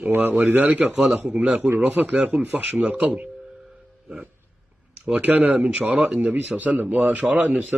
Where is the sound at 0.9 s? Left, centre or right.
Centre.